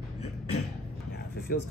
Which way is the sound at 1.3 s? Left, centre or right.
Left.